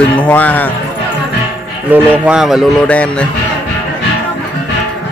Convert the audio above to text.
Rừng hoa, lô lô hoa và lô lô đen này.